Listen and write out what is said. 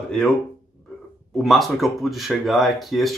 O máximo que eu pude chegar é que este